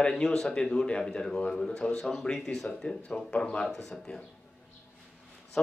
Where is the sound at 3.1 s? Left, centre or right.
Left.